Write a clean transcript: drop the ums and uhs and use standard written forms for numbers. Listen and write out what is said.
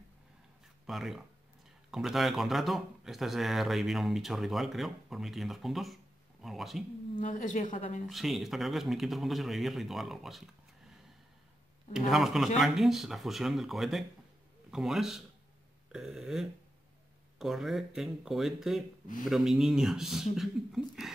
Para arriba. Completar el contrato. Este es de revivir un bicho ritual, creo, por 1500 puntos. O algo así. No, es vieja también. Sí, esto creo que es 1500 puntos y revivir ritual o algo así. Empezamos con los Prankins, la fusión del cohete. ¿Cómo es? Corre en cohete brominiños.